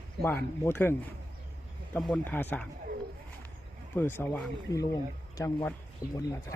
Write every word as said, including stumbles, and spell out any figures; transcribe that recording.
บ้านโบเทิง ตำบลท่าสร้าง อำเภอสว่างวีระวงศ์จังหวัดอุบลราชธา